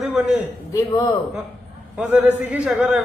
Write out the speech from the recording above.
দিব নি? দিব। হুজুরের চিকিৎসা করে।